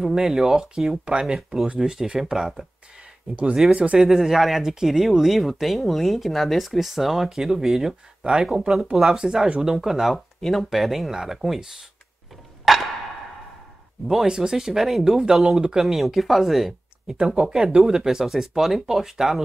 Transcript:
Melhor que o Primer Plus do Stephen Prata. Inclusive, se vocês desejarem adquirir o livro, tem um link na descrição aqui do vídeo, tá? E comprando por lá vocês ajudam o canal e não perdem nada com isso. Bom, e se vocês tiverem dúvida ao longo do caminho, o que fazer? Então, qualquer dúvida, pessoal, vocês podem postar no